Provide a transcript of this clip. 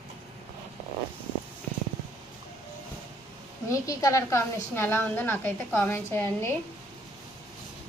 మీకు ఈ colour combination ఎలా ఉందో నాకైతే కామెంట్ చేయండి.